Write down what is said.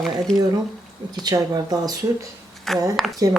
Ediyorum. 2 çay bardağı süt ve 2 yemek.